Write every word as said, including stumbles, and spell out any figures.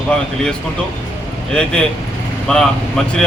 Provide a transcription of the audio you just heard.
శుభాకాంక్షలు తెలియజేసుకుంటూ, ఏదైతే మన మంచిర్యాల.